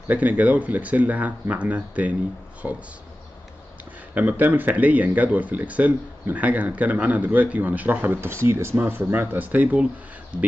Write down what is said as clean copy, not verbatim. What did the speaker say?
لكن الجداول في ال Excel لها معنى تاني خالص. لما بتعمل فعليا جدول في ال Excel من حاجة هنتكلم عنها دلوقتي وهنشرحها بالتفصيل اسمها format as table.